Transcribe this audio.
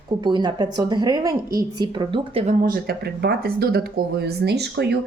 Купуй на 500 гривень, і ці продукти ви можете придбати з додатковою знижкою.